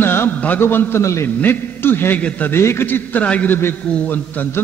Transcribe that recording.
ಭಗವಂತನಲ್ಲಿ ನೆಟ್ಟು ಹೇಗೆ ತದೇಕ ಚಿತ್ತರಾಗಿರಬೇಕು ಅಂತಂತ.